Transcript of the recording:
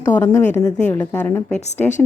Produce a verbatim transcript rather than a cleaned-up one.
തുറന്ന് വരുന്നതേ ഉള്ളൂ. കാരണം പെറ്റ് സ്റ്റേഷൻ.